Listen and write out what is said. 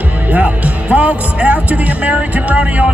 Yeah. Folks, after the American Rodeo.